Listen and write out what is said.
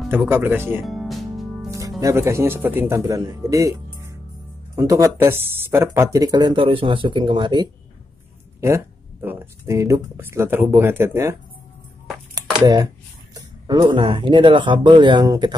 Kita buka aplikasinya. Ini aplikasinya seperti ini tampilannya. Jadi untuk ngetes spare part, jadi kalian tuh harus masukin kemari ya. Tuh, seperti hidup setelah terhubung headsetnya. Udah ya. Lalu nah ini adalah kabel yang kita